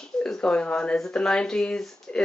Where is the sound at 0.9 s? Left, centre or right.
Centre.